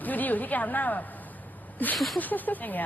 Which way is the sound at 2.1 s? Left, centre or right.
Left.